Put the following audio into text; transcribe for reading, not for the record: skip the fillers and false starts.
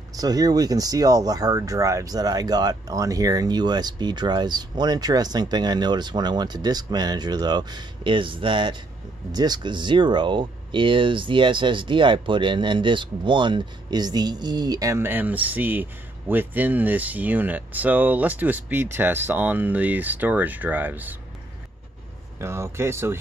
So here we can see all the hard drives that I got on here and USB drives. One interesting thing I noticed when I went to Disk Manager though is that disk 0 is the SSD I put in and disk 1 is the eMMC within this unit. So let's do a speed test on the storage drives. Okay, so